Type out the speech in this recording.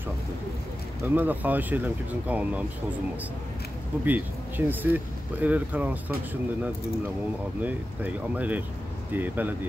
Uşaqdır. Və mən də xahiş edirəm ki, bizim qanunlarımız pozulmasın. Bu bir. İkincisi, bu RR Construction-dır, nədir bilmirəm onun adını dəqiq, amma RR deyə, bələdiyyə.